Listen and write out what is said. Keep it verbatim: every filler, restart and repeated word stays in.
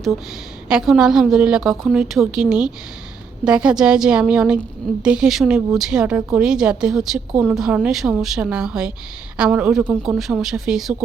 এখন আলহামদুলিল্লাহ কখনোই ঠকিনি। দেখা যায় যে আমি অনেক দেখে শুনে বুঝে অর্ডার করি, যাতে হচ্ছে কোনো ধরনের সমস্যা না হয়। আমার ওইরকম কোনো সমস্যা ফেসও।